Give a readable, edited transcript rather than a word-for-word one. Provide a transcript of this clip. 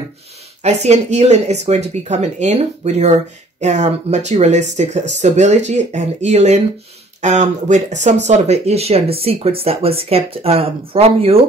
I see an healing is going to be coming in with your materialistic stability and healing with some sort of an issue and the secrets that was kept from you.